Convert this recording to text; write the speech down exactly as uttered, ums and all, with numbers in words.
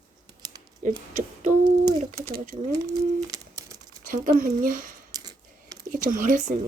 이쪽도 이렇게 접어주면, 잠깐만요. 이게 좀 어렵습니다.